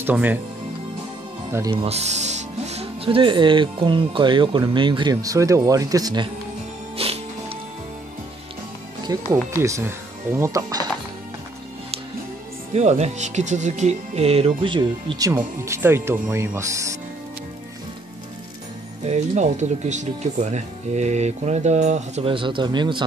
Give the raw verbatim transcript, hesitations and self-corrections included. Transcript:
止めなります。それで、えー、今回はこのメインフレーム、それで終わりですね。結構大きいですね。重た。ではね、引き続き、えー、ろくじゅういちもいきたいと思います。えー、今お届けしている曲はね、えー、この間発売されたメグさん。